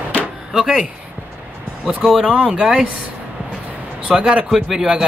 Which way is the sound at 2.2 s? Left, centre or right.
Centre.